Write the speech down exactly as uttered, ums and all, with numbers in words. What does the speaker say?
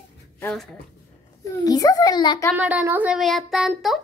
Vamos a ver. Quizás en la cámara no se vea tanto.